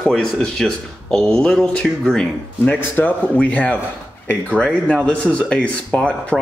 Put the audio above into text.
Turquoise is just a little too green. Next up, we have a gray. Now this is a Spot